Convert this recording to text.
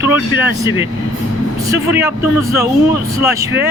Kontrol prensibi. 0 yaptığımızda U slash V.